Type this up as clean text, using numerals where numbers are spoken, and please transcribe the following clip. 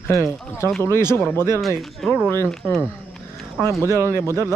Hei changtunu hi super model a ni rual rualin a model a ni model.